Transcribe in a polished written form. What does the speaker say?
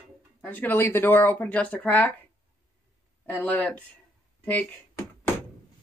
I'm just going to leave the door open just a crack and let it take.